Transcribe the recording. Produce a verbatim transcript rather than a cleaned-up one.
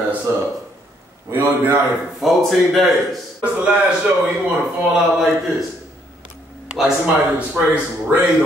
Ass up. We only been out here for fourteen days. It's the last show you want to fall out like this. Like somebody just sprayed some Raid.